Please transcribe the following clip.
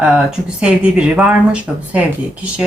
Çünkü sevdiği biri varmış ve bu sevdiği kişi